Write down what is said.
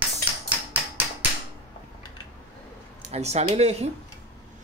Ahí sale el eje.